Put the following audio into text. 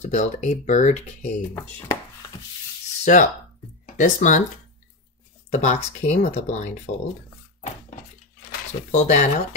To build a bird cage. So this month, the box came with a blindfold. So pull that out.